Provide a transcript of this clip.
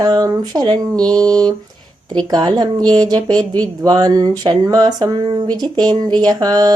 शरण्ये। त्रिकालं ये जपेद्विद्वान् षण्मासं विजितेन्द्रियः।